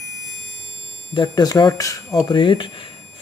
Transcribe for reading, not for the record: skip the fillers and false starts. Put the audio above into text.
That does not operate.